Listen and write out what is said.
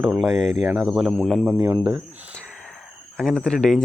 ഉള്ള ഏരിയയാണ്. അതുപോലെ മുള്ളൻ പന്നിയുണ്ട്. അങ്ങനത്തെ ഒരു ഡേഞ്ചർ.